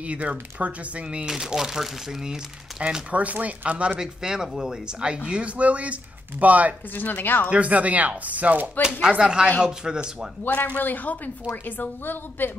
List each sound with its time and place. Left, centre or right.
0.0 s speech: right
1.2 s speech: centre
2.8 s speech: right
4.0 s speech: centre; by 6.7 s right
7.0 s a woman's voice: left
7.4 s speech: right
9.2 s speech: centre
10.4 s a woman's voice: left